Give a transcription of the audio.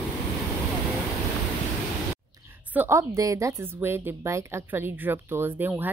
So up there, that is where the bike actually dropped us. Then we had